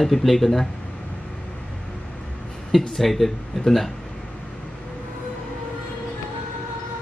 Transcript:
Ipi-play ko na. Excited. Ito na.